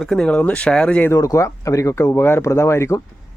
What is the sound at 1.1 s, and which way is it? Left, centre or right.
Speech, left.